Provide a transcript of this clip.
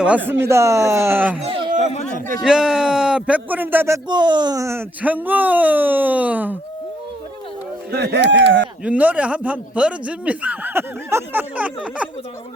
왔습니다. 야, 백군입니다, 백군. 천군. 윷놀이 한 판 벌어집니다.